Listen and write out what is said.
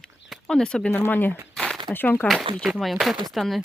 One sobie normalnie nasionka, widzicie, tu mają kwiatostany.